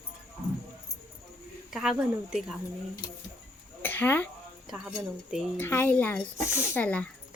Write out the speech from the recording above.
का बनवते का म्हणे? खा. का बनवते? खायला कशाला?